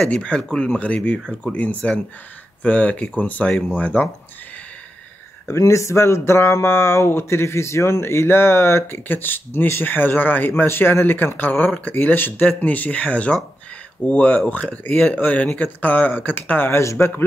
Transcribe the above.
عادي بحال كل مغربي، بحال كل إنسان كيكون صايم. وهذا بالنسبة للدراما والتلفزيون، الا كتشدني شي حاجة راهي ماشي أنا اللي كنقرر، الا شداتني شي حاجة هي يعني كتلقى عاجبك.